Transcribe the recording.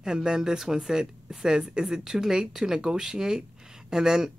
And then this one says, is it too late to negotiate? And then